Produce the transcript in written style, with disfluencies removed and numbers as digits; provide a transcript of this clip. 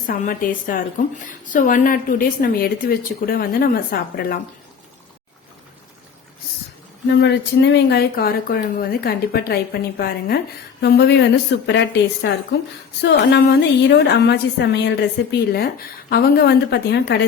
செம்ம டேஸ்ட்டாக இருக்கும். So 1 or 2 days நம்ம எடுத்து வச்சு கூட வந்து நம்ம சாப்பிடலாம். நம்மளோட சின்ன வெங்காய காரக்குழம்பு வந்து கண்டிப்பாக ட்ரை பண்ணி பாருங்கள். ரொம்பவே வந்து சூப்பராக டேஸ்ட்டாக இருக்கும். ஸோ நம்ம வந்து ஈரோடு அம்மாச்சி சமையல் ரெசிபியில் அவங்க வந்து பார்த்திங்கன்னா கடை.